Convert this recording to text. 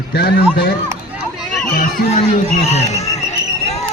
त्यानंतर काशीवाली योजना तयार.